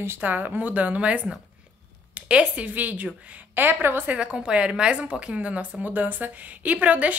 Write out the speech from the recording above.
A gente tá mudando, mas não. Esse vídeo é pra vocês acompanharem mais um pouquinho da nossa mudança e pra eu deixar